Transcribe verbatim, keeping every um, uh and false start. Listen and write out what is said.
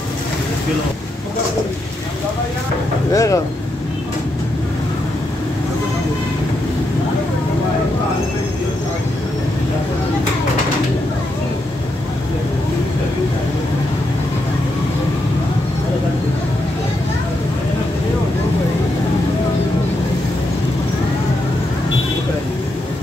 There you go.